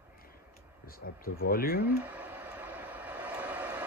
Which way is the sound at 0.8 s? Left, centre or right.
Left.